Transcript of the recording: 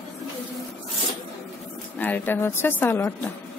আর এটা হচ্ছে সালোয়ারটা।